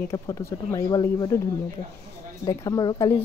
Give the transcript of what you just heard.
ধুনীয়াকৈ ফটো চটো মাৰিব লাগিবতো, ধুনীয়াকৈ দেখাম বাৰু কালি।